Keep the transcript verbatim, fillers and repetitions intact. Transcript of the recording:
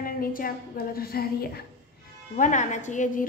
मैंने नीचे आपको गलत बता दिया, वन आना चाहिए, जीरो।